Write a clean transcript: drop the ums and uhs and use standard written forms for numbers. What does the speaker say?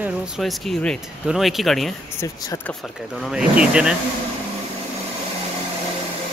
Rolls Royce की रेत, दोनों एक ही गाड़ी है, सिर्फ छत का फ़र्क है, दोनों में एक ही इंजन है।